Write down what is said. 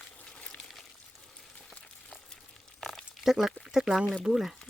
จักหลักจักหลังเลยบู้ล่ะ